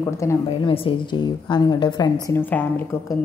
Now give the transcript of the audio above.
കൊടുത്ത നമ്പറിൽ മെസ്സേജ് ചെയ്യുക. നിങ്ങളുടെ ഫ്രണ്ട്സിനും ഫാമിലിക്കൊക്കെ.